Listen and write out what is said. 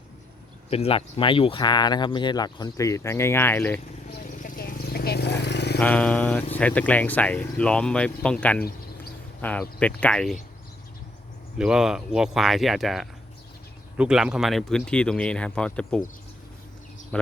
เป็นหลักไม้ยูคานะครับ ไม่ใช่หลักคอนกรีตนะง่าย ๆ เลย ตะแกรงตะแกรง ใช้ตะแกรงใส่ล้อมไว้ป้องกัน เป็ดไก่ หรือว่าวัวควายที่อาจจะ ลุกล้ำเข้ามาในพื้นที่ตรงนี้นะครับเพราะจะปลูก